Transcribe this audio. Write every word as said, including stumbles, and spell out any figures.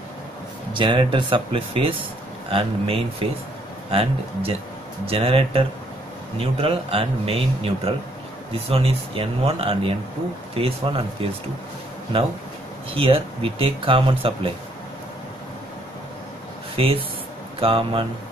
Generator supply phase and main phase, and ge- generator neutral and main neutral. This one is N one and N two, phase one and phase two. Now here we take common supply, phase common.